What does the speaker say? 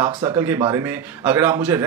Dark circle के बारे में अगर आप मुझे।